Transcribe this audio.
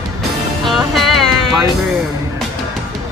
Oh, hey! Bye, man.